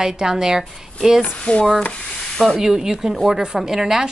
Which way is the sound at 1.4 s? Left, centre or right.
Left.